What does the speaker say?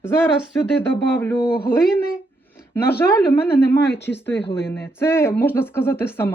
Зараз сюди добавлю глини. На жаль, у мене немає чистої глини. Це, можна сказати, сама.